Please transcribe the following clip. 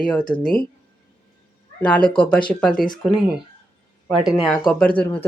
అవుతుంది. 4 కొబ్బరి చిప్పలు తీసుకుని వాటిని ఆ కొబ్బరి తురుముతో.